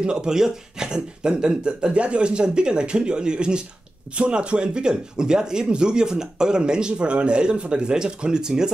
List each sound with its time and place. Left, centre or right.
0.0 s speech: right